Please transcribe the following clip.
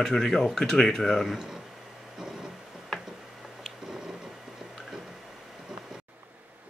Natürlich auch gedreht werden.